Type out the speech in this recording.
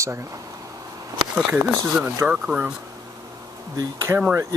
Second. Okay, this is in a dark room. The camera